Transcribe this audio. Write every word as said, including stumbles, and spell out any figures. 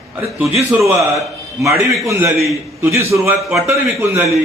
अरे, तुझी सुरुवात माडी विकून झाली, तुझी सुरुवात क्वार्टर विकून झाली.